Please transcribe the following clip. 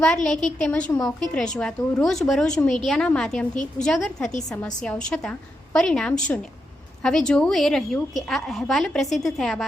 વાર લેખિત તેમજ મૌખિક રજૂઆતો, રોજબરોજ મીડિયાના માધ્યમથી ઉજાગર થતી સમસ્યાઓ છતાં પરિણામ શૂન્ય. હવે જોવું એ રહ્યું કે આ અહેવાલ પ્રસિદ્ધ થયા બાદ.